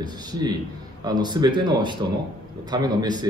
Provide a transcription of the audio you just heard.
ですし、全ての人のためのメッセージ。